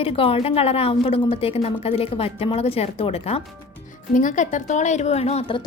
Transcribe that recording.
ഒരു golden colour ആവും തുടങ്ങുമ്പോഴത്തേക്കും നമുക്കതിലേക്ക് വറ്റമുളക് ചേർത്ത് കൊടുക്കാം. നിങ്ങൾക്ക് എത്രത്തോളം എരിവ് വേണോ അത്രത്തോളം.